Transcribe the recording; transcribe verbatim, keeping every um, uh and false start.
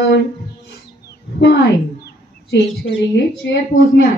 Five. Change करेंगे, chair pose में।